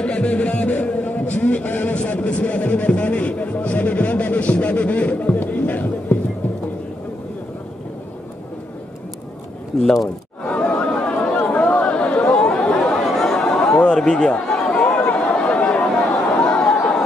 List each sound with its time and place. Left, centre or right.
0.0 s music: left
10.4 s chatter: left
12.8 s chatter: centre
14.7 s chatter: left
16.3 s a sound: centre